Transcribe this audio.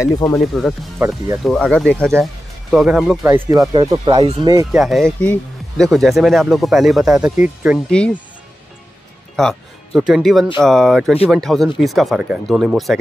Value for money product पड़ती है। तो अगर देखा जाए तो अगर हम लोग प्राइस की बात करें तो प्राइस में क्या है कि देखो, जैसे मैंने आप लोग को पहले ही बताया था कि 21,000 रुपीज़ का फ़र्क है दोनों मोटरसाइकिल।